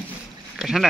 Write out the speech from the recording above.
Ka sab.